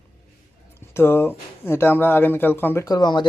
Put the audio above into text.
তো এটা আমরা আগামীকাল কমপ্লিট করবো। আমাদের।